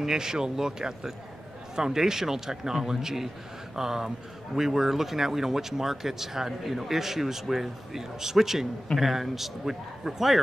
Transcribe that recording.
Initial look at the foundational technology, we were looking at which markets had issues with switching and would require.